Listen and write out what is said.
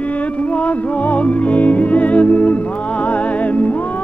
It was only in my mind.